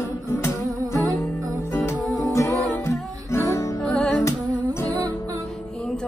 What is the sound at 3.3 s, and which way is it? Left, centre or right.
Music, left.